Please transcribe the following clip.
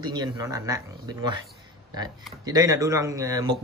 Tự nhiên nó là nạng bên ngoài. Đấy. Thì đây là đôi loa mộc.